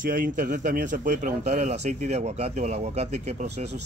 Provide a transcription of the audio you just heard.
Si hay internet también se puede preguntar el aceite de aguacate o el aguacate qué procesos.